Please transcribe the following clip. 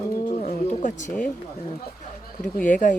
똑같이. 그리고 얘가.